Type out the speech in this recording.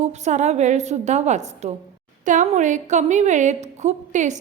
खूप सारा वेळसुद्धा वाचतो. त्यामुळे कमी वेळेत खूप टेस्टी.